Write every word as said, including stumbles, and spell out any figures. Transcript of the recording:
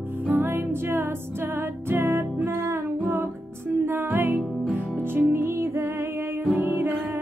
I'm just a dead man walk tonight, but you need it, yeah, you need it.